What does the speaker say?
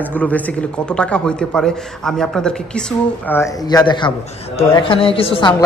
গুলো বেসিক্যালি কত টাকা হইতে পারে আমি আপনাদেরকে কিছু ইয়া দেখাবো। তো এখানে কিছু সানগ্লাস।